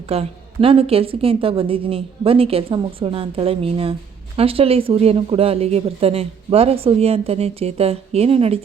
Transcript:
ಅಕ್ಕ, ನಾನು ಕೆಲಸಕ್ಕೆ ಅಂತ ಬಂದಿದ್ದೀನಿ, ಬನ್ನಿ ಕೆಲಸ ಮುಗಿಸೋಣ ಅಂತಾಳೆ ಮೀನಾ. ಅಷ್ಟರಲ್ಲಿ ಸೂರ್ಯನೂ ಕೂಡ ಅಲ್ಲಿಗೆ ಬರ್ತಾನೆ. ಬಾರ ಸೂರ್ಯ ಅಂತಾನೆ ಚೇತ. ಏನೋ ನಡೀತಿದೆ.